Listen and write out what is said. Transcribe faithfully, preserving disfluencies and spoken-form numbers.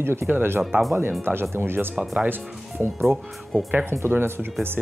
Vídeo aqui, galera, já tá valendo, tá? Já tem uns dias para trás, comprou qualquer computador na Studio P C.